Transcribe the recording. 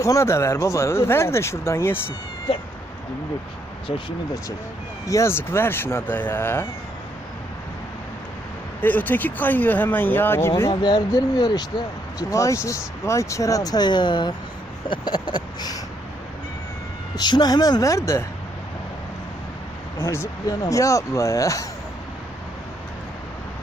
Ona da ver baba. Ver de şuradan yesin. Cümbük. Çek şunu da çek. Yazık, ver şuna da ya. E öteki kayıyor hemen yağ gibi. Ona verdirmiyor işte. Vay, Kitapsız. vay kerata ya. Şuna hemen ver de. Zıplayana bak. Yapma ya.